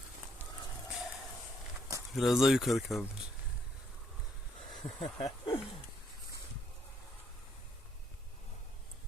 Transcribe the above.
Biraz daha yukarı kaldır.